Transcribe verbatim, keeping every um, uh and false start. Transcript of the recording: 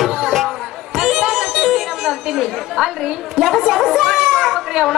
ಎಂತ ನಸೀಬ್ ನಮ್ದು ಅಂತೀನಿ ಅಲ್ರಿ. ಅವನ.